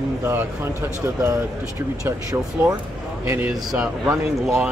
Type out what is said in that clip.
In the context of the DistribuTECH show floor and is running